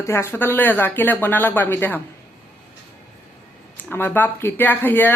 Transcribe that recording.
তুই হাসপাতালে লইয়া যা, কি লাগবো না লাগবো আমি দেখাম। আমার বাপ কি টিয়া খাইয়া।